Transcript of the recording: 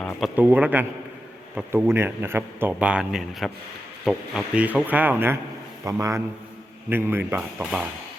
ประตูก็แล้วกัน ประตูเนี่ยนะครับต่อบานเนี่ยนะครับตกเอาตีคร่าวๆนะประมาณ 10,000 บาทต่อบาน